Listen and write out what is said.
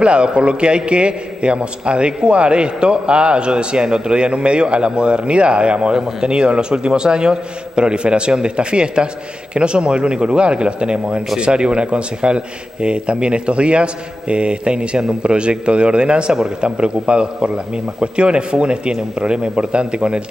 Por lo que hay que, digamos, adecuar esto a, yo decía el otro día en un medio, a la modernidad, digamos. Hemos tenido en los últimos años proliferación de estas fiestas, que no somos el único lugar que los tenemos. En Rosario, una concejal también estos días está iniciando un proyecto de ordenanza porque están preocupados por las mismas cuestiones. Funes tiene un problema importante con el